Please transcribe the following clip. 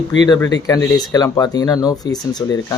PWD கேண்டிடேட்ஸ்க்கெல்லாம் பார்த்தீங்கன்னா no ஃபீஸ்ன்னு சொல்லியிருக்காங்க.